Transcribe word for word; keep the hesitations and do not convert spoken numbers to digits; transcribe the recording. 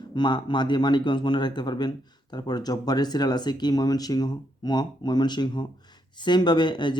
মা মা দিয়ে মানিকগঞ্জ মনে রাখতে পারবেন। তারপর জব্বারের সিরিয়াল আছে কি? ময়মনসিংহ, ম ময়মনসিংহ। সেমভাবে।